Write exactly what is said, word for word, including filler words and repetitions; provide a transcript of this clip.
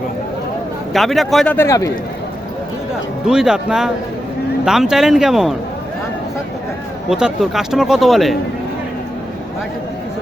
গাবিটা কয় দাঁতের গাবি? দুই দাঁত না? দাম চাইলেন কেমন? পঁচাত্তর। কাস্টমার কত বলে?